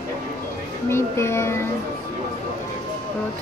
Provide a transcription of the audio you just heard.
Maybe.